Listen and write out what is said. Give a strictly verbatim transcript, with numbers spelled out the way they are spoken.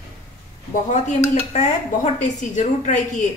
बहुत ही यम्मी लगता है, बहुत टेस्टी, जरूर ट्राई किए।